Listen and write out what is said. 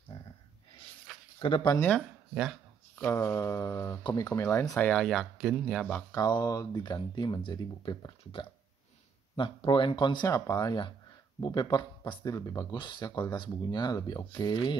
Nah, kedepannya ya, komik-komik lain saya yakin ya bakal diganti menjadi book paper juga. Nah, pro and cons-nya apa ya? Book paper pasti lebih bagus ya, kualitas bukunya lebih oke.